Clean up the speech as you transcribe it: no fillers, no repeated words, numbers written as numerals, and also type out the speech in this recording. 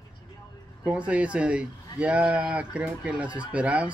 ¿Cómo se dice? Ya creo que las esperanzas.